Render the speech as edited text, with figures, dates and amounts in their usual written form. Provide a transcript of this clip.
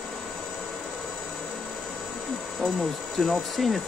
Almost do not see anything.